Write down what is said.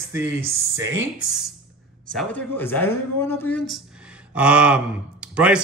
The Saints? Is that what they're going? Is that who they're going up against? Bryce